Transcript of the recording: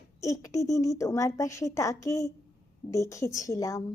একটি দিনই তোমার পাশে তাকে দেখেছিলাম।